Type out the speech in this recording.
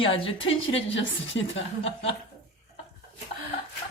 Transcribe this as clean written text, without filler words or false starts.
아주 튼실해지셨습니다.